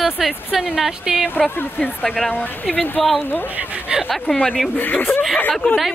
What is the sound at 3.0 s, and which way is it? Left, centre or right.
Speech, centre.